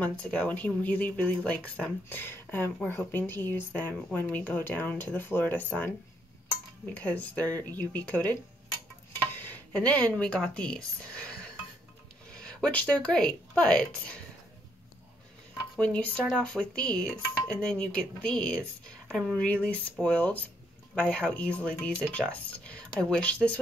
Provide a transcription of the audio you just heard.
Months ago, and he really, really likes them. We're hoping to use them when we go down to the Florida sun because they're UV coated. And then we got these, which they're great, but when you start off with these and then you get these, I'm really spoiled by how easily these adjust. I wish this